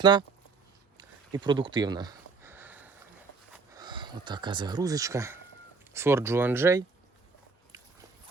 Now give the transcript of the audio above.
І продуктивна. Отака загрузочка. Сорт Джуанджей.